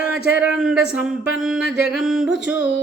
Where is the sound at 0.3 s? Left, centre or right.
Centre.